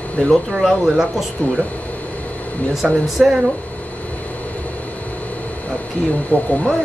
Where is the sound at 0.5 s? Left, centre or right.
Centre.